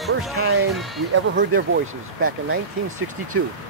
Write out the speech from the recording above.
First time we ever heard their voices back in 1962.